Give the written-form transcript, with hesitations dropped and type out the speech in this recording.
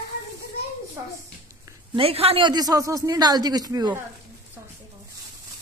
नहीं खानी होती सॉस वॉस नहीं डालती कुछ भी वो।